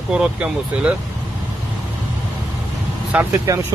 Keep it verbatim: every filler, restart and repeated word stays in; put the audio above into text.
Ko'rayotgan bo'lsanglar, salfetkani.